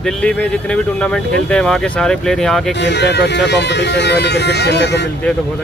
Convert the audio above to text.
दिल्ली में जितने भी टूर्नामेंट खेलते हैं वहाँ के सारे प्लेयर यहाँ के खेलते हैं, तो अच्छा कंपटीशन वाली क्रिकेट खेलने को मिलती है, तो बहुत।